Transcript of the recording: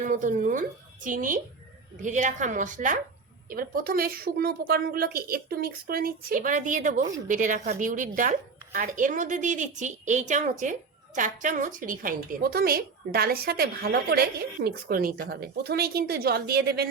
মতো নুন, চিনি, ভেজে রাখা মশলা। এবার প্রথমে শুকনো উপকরণগুলোকে একটু মিক্স করে নিচ্ছি। এবারে দিয়ে দেবো বেটে রাখা বিউলির ডাল, আর এর মধ্যে দিয়ে দিচ্ছি এই চামচে 4 চামচ রিফাইন তেল। প্রথমে ডালের সাথে ভালো করে মিক্স করে নিতে হবে। প্রথমেই কিন্তু জল দিয়ে দেবেন।